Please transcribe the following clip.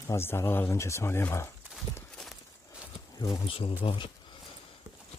Az aralardan keçməliyəm ha. Yorğunçuluq var.